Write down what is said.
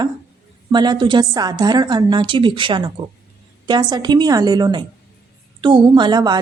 मला तुझ्या साधारण अन्नाची भिक्षा नको, त्यासाठी मी आलेलो नाही. तू मला.